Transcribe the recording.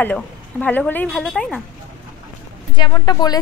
ভালো ভালো হলেই ভালো, তাই না? যেমনটা বলে।